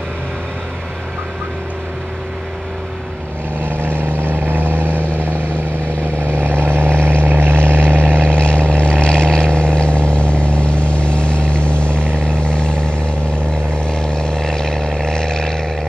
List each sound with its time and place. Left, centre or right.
3.6 s vehicle: right
8.2 s vehicle: left